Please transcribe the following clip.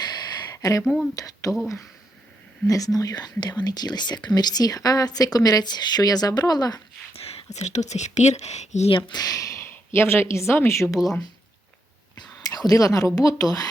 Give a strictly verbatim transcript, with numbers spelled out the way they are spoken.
ремонт, то не знаю, де вони ділися, комірці. А цей комірець, що я забрала, оце ж до цих пір є. Я вже і заміжжю була, ходила на роботу.